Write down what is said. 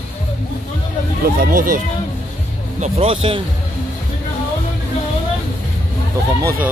Los famosos, los Frozen, los famosos.